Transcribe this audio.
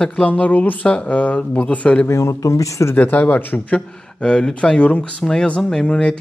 Takılanlar olursa burada söylemeyi unuttuğum bir sürü detay var çünkü. Lütfen yorum kısmına yazın. Memnuniyetle.